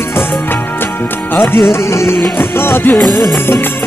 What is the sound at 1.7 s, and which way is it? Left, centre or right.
Music, left.